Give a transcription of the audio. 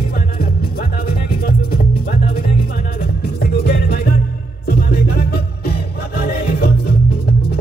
Si tú quieres bailar, sopa de caracol.